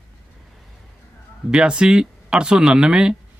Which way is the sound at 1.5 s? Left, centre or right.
Centre.